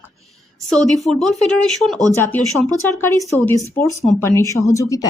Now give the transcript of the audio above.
Saudi football federation ও জাতীয় সম্প্রচারকারী Saudi sports কোম্পানির সহযোগিতায়।